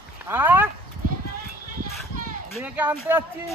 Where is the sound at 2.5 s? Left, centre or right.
Centre.